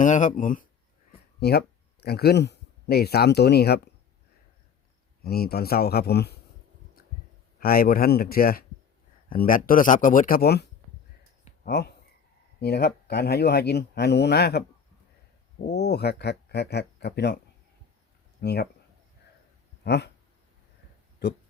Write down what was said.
นะครับผม นี่ครับกลางคืนได้สามตัวนี่ครับ นี่ตอนเช้าครับผม หายบ่ทันจักเทือ อันแบตโทรศัพท์กระเบิดครับผม เอา นี่นะครับ การหาอยู่หากินหาหนูนะครับ โอ้คักคักคักคักครับพี่น้อง นี่ครับ เอา จบ